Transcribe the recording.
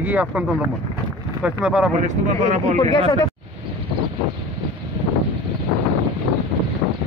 Αυτών των δομών. Ευχαριστούμε πάρα πολύ. Ευχαριστούμε πάρα πολύ.